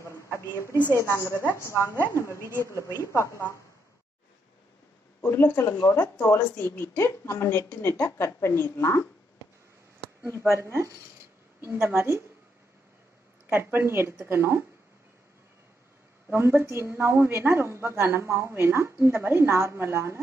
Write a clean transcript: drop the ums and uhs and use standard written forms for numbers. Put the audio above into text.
அப்படி எப்படி செய்யலாங்கிறத வாங்க நம்ம வீடியோக்குள்ளே போய் பார்க்கலாம். உருளைக்கிழங்கோட தோலை சீவிட்டு நம்ம நெட்டு நெட்டாக கட் பண்ணிடலாம். இங்கே பாருங்கள், இந்த மாதிரி கட் பண்ணி எடுத்துக்கணும். ரொம்ப தின்னாவும் வேணாம், ரொம்ப கனமாகவும் வேணாம். இந்த மாதிரி நார்மலான